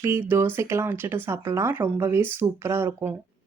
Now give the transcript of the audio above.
இட்லி, தோசைக்கெல்லாம் வச்சுட்டு சாப்பிட்லாம். ரொம்பவே சூப்பராக இருக்கும்.